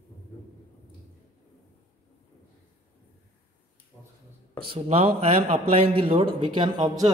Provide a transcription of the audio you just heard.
So now I am applying the load. We can observe.